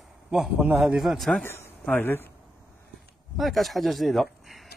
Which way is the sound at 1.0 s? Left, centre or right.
Centre.